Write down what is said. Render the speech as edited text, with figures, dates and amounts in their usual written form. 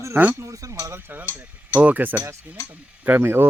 ಹಾಂ. ನೋಡಿ ಸರ್, ಮಳೆಗಾಲ ಚಳಗಾಲ rate. Okay sir. ಜಾಸ್ತಿನೇ ಕಮ್ಮಿ. ಕಮ್ಮಿ.